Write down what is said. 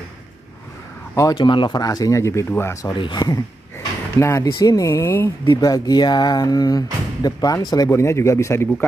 Oh, cuman lover AC-nya JB2, sorry. Nah, di sini di bagian depan selebornya juga bisa dibuka.